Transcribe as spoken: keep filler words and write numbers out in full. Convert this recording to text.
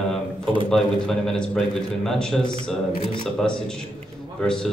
Um, followed by with twenty minutes break between matches, uh, Mirza Basic versus.